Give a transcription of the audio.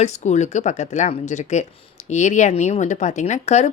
ஸ்கூலுக்கு பக்கத்தில் அமைஞ்சிருக்கு. ஏரியா நேம் வந்து பார்த்திங்கன்னா.